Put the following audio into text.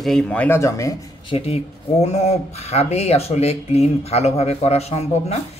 যেই ময়লা জমে সেটি কোনোভাবেই আসলে ক্লিন ভালোভাবে করা সম্ভব না।